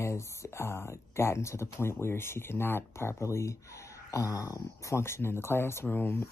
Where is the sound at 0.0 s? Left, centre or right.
Left.